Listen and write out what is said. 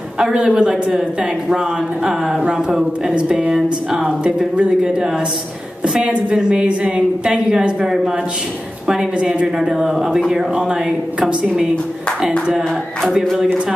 I really would like to thank Ron Pope and his band. They've been really good to us. The fans have been amazing. Thank you guys very much. My name is Andrea Nardello. I'll be here all night. Come see me, and I hope you have a really good time.